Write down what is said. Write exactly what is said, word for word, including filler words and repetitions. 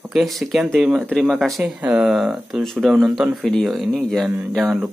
Oke, sekian, terima, terima kasih uh, sudah menonton video ini dan jangan lupa.